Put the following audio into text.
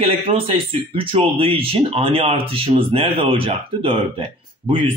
Elektron sayısı 3 olduğu için ani artışımız nerede olacaktı? 4'e. Bu yüzden